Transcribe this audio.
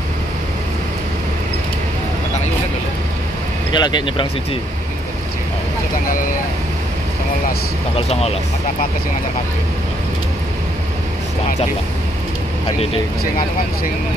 Petang unit lho. Iki lagi nyebrang siji. Itu tanggal 19. Tanggal 19. Kata-kata sing anyar kabeh. Lancar lah. HDD. Sing anu kan sing.